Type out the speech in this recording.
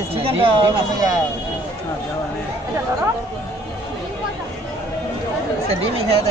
আজকে ডিমই খেয়ে।